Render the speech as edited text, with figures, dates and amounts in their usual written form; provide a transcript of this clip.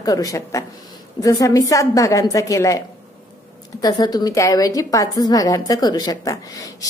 करू शकता. जसा मी 7 भागांचा केलाय तसं तुम्ही त्याऐवजी 5 भागांचा करू शकता.